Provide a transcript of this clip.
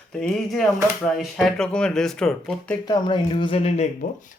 তো এই যে আমরা প্রায় 60 রকমের রেজিস্টর প্রত্যেকটা আমরা ইন্ডিভিজুয়ালি লিখবো।